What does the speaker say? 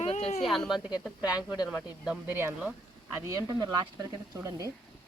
వచ్చేసి హనుమంతుకి అయితే prank video అనమాట ఈ దమ్ బిర్యానీలో. అది ఏంటో మీరు లాస్ట్ వరకు అయితే చూడండి.